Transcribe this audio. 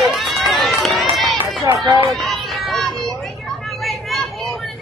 Nice job, Tyler.